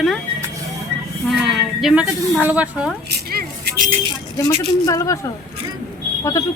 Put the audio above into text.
না? জেম্মাকে তুমি ভালোবাসো? জেম্মাকে তুমি ভালোবাসো কতটুকু?